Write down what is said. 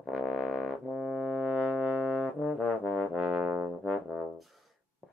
(no speech)